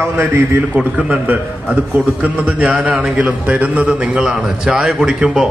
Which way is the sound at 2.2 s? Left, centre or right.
Centre.